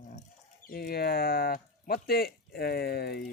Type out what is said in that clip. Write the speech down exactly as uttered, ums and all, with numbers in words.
ಈಗ ಮತ್ತೆ ಆ,